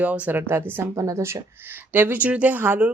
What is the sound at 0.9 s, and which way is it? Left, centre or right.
Speech, right.